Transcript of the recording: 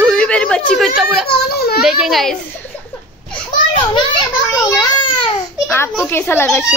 मेरी बच्ची को इतना बुरा देखें गाइस, आपको कैसा लगा?